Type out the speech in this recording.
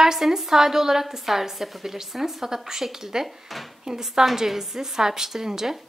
İsterseniz sade olarak da servis yapabilirsiniz. Fakat bu şekilde Hindistan cevizi serpiştirince